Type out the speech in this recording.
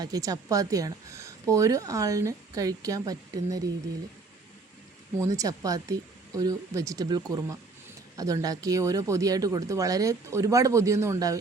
ചപ്പാത്തിയാണ്. അപ്പോൾ ഒരു ആളിന് കഴിക്കാൻ പറ്റുന്ന രീതിയിൽ 3 ചപ്പാത്തി, ഒരു വെജിറ്റബിൾ കുറുമ അതുണ്ടാക്കി ഓരോ പൊതിയായിട്ട് കൊടുത്ത്. വളരെ ഒരുപാട് പൊതിയൊന്നും.